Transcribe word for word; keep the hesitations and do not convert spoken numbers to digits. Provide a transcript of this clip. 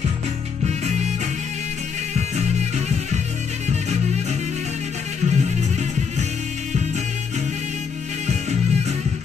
(no speech)